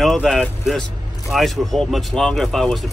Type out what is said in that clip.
Know that this ice would hold much longer if I was to